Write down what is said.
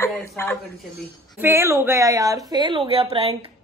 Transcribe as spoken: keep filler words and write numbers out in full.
Fail हो गया यार, फेल हो गया प्रैंक।